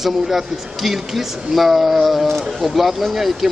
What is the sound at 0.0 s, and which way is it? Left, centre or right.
Speech, centre.